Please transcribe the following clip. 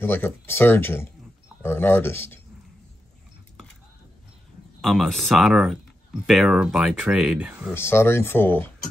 You're like a surgeon or an artist. I'm a solder bearer by trade. You're a soldering fool.